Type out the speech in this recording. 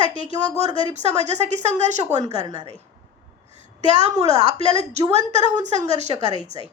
किंवा गोरगरीब समाजासाठी संघर्ष कोण करणार आहे? त्यामुळं आपल्याला जिवंत राहून संघर्ष करायचा आहे.